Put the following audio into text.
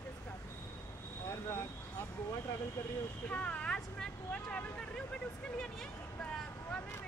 और आप गोवा ट्रैवल कर रही है उसके? हाँ, आज मैं गोवा ट्रैवल कर रही हूँ, बट उसके लिए नहीं है, गोवा में।